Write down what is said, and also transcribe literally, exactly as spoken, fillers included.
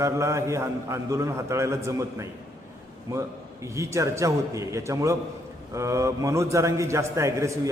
सरकारला हे आं- आंदोलन हाताळायला जमत नाही, मग ही चर्चा होते. याच्यामुळं अ, मनोज जरांगे जास्त ॲग्रेसिव्ह.